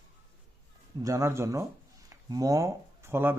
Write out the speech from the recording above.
জানার জন্য ম ফলা।